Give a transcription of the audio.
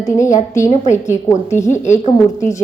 या तीनपैकी कोणतीही एक मूर्ती जी